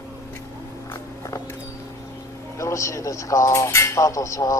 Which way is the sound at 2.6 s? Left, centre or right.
Left.